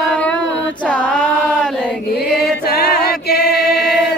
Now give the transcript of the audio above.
चाल गे।